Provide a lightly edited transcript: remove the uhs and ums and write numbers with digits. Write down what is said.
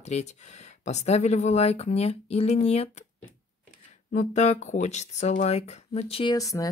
Поставили вы лайк мне или нет? Ну так хочется лайк, ну честное.